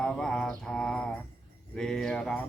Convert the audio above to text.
Musāvādā veramaṇī